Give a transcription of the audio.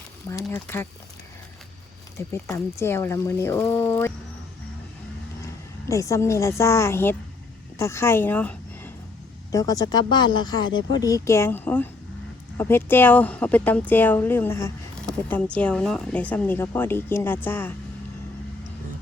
หมานคักๆเดี๋ยวไปตำแจวละมื้อนี้โอ้ย ได้ซ้ำนี่ละจ้าเห็ด ตะไคร่เนาะ เดี๋ยวก็จะกลับบ้านละค่ะได้พอดีแกงโอ้ย เอาเพชรแจวเอาไปตำแจวลืมนะคะ เอาไปตำแจวเนาะได้ซ้ำนี่ก็พอดีกินละจ้า